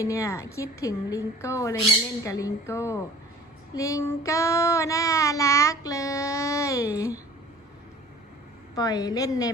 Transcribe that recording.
เนี่ยคิดถึงลิงโก้เลยมาเล่นกับลิงโก้ ลิงโก้น่ารักเลย ปล่อยเล่นใน